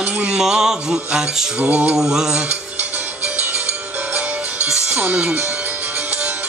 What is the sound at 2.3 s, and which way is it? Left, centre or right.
Music, right.